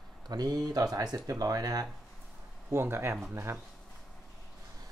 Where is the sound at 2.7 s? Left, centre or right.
Right.